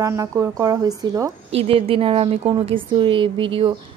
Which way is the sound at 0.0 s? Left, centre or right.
Centre.